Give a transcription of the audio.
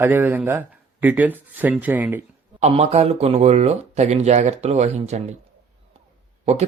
అదేవిధంగా details send చేయండి. అమ్మకాలు కొనుగోలులో తగిన జాగ్రత్తలు వహించండి. ఓకే.